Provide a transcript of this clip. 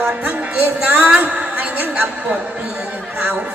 อดทั้งเกษาให้ยังดำปนปีขาว